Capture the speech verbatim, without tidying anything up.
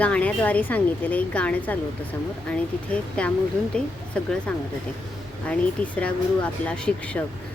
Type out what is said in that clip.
गाण्याद्वारे सांगितलेलं. एक गाणं चालू होतं समोर आणि तिथे त्यामधून ते सगळं सांगत होते. आणि तिसरा गुरु आपला शिक्षक.